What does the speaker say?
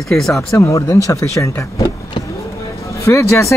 के हिसाब से more than sufficient है। फिर जैसे